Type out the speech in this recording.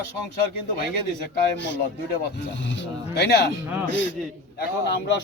সংসার কিন্তু ভেঙে দিছে কায়েম মোল্লা, দুইটা বাচ্চা, তাই না? জি জি। এখন আমরা।